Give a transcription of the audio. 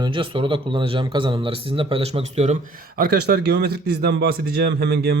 Önce soruda kullanacağım kazanımları sizinle paylaşmak istiyorum. Arkadaşlar, geometrik diziden bahsedeceğim. Hemen.